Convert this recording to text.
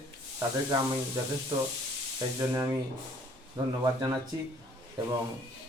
তাদেরকে আমি যথেষ্ট এর জন্য আমি ধন্যবাদ জানাচ্ছি এবং।